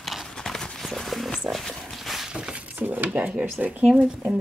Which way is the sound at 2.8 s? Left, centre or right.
Right.